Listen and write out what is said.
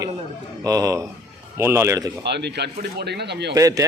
ஓஹோ, 3 நாள் எடுத்துக்கும். அது நீ கட் பண்ணி போட்டீங்கன்னா கம்மியாகும்.